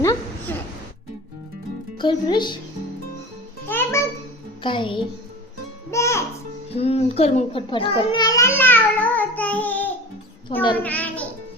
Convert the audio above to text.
ना, कर ब्रश. काय आहे? कर मग, फटफट कर. तोंडाला लावलं होतं हे. तोंडाला. तोंडाने.